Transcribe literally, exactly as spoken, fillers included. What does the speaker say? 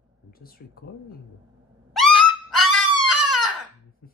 I'm just recording you.